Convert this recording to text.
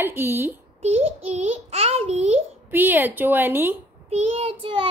E T E L E P H O N E P H O.